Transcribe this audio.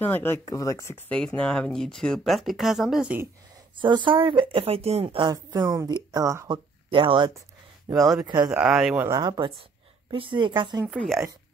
Been like over 6 days now I haven't YouTube. That's because I'm busy. So sorry if I didn't film the Alouette novella because I went loud, but basically I got something for you guys.